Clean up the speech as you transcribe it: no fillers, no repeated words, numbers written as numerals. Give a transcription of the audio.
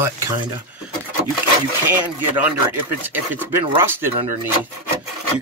But kinda, you can get under it if it's been rusted underneath. You